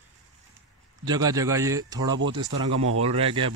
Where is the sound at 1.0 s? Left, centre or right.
Centre.